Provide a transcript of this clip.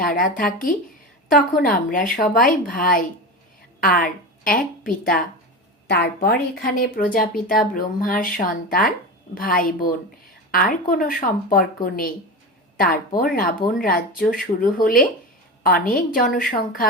ছাড়া থাকি তখন আমরা সবাই ভাই আর এক পিতা। তারপর এখানে প্রজাপিতা ব্রহ্মার সন্তান ভাই বোন, আর কোনো সম্পর্ক নেই। তারপর রাবণ রাজ্য শুরু হলে অনেক জনসংখ্যা।